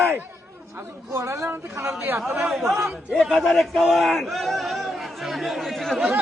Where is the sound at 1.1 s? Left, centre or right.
Right.